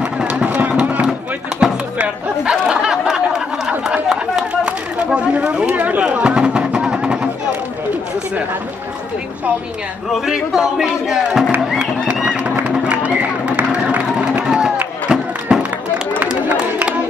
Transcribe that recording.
Já agora aproveito e faço oferta. A última. 17. Rodrigo Palminha. Rodrigo Palminha!